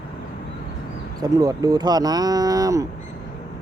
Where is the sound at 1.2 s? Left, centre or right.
Centre.